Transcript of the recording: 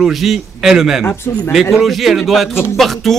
Elle-même. L'écologie, elle doit être partout.